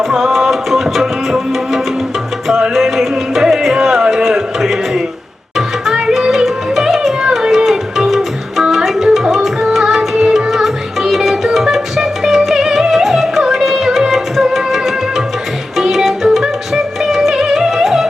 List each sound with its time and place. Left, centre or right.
0.1 s music: centre
8.7 s tabla: centre
9.1 s music: centre